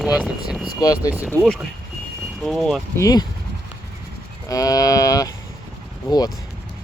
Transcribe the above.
З класною сідушкою. Вот. І вот.